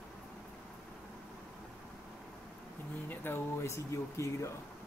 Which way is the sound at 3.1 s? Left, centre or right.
Left.